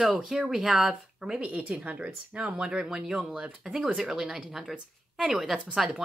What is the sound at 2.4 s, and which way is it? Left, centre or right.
Speech, right.